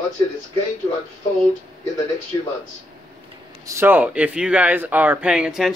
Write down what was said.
Said it's going to unfold in the next few months. So, if you guys are paying attention.